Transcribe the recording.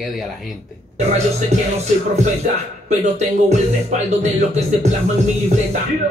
A la gente. Yo sé que no soy profeta, pero tengo el respaldo de lo que se plasma en mi libreta.